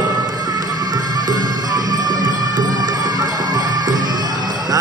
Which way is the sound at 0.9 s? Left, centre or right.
Right.